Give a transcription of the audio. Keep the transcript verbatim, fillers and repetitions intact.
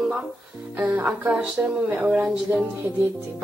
Arkadaşlarımın ve öğrencilerimin hediye ettiği.